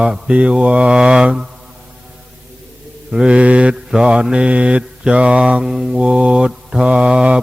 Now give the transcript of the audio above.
ภิวา ลิสานิจจังวุธา